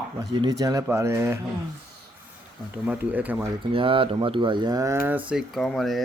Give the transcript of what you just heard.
ရေနွေးကြမ်းလည်းပါတယ်။ ဒေါ်မတူ ဧည့်ခံပါတယ်ခင်ဗျာ။ ဒေါ်မတူက အရမ်းစိတ်ကောင်းပါတယ်။